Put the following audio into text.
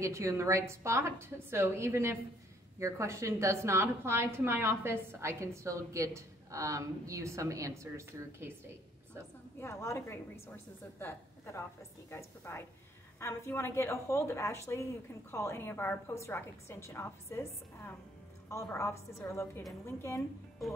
Get you in the right spot. So even if your question does not apply to my office, I can still get you some answers through K-State. So. Awesome. Yeah, a lot of great resources at that office that you guys provide. If you want to get a hold of Ashley, you can call any of our Post Rock Extension offices. All of our offices are located in Lincoln,